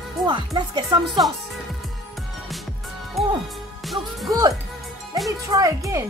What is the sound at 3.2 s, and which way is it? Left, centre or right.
Music, centre.